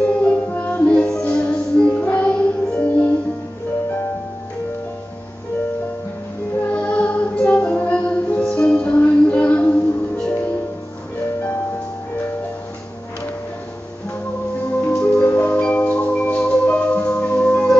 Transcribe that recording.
Promises and praise me. Root of roots and torn down trees.